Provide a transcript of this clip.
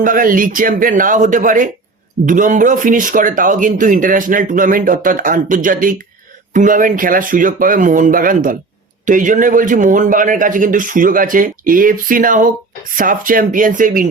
Mohun Bagan league champion নাও হতে পারে, 2 নম্বরেও finish করে, তাও কিন্তু ইন্টারন্যাশনাল টুর্নামেন্ট অর্থাৎ আন্তর্জাতিক টুর্নামেন্ট খেলার সুযোগ পাবে মোহনবাগান দল। তো এই জন্যই বলছি মোহনবাগানের কাছে কিন্তু সুযোগ আছে, এএফসি না হোক সাফ চ্যাম্পিয়নশিপ।